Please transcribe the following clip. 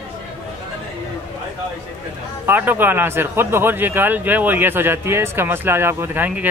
Auto call answer, खुद ब खुद ये कॉल जो है वो येस हो जाती है। इसका मसला आज आपको दिखाएंगे।